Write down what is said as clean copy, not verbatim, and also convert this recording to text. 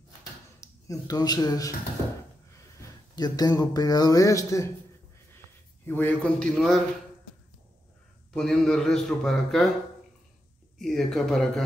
Entonces ya tengo pegado este y voy a continuar poniendo el resto para acá y de acá para acá.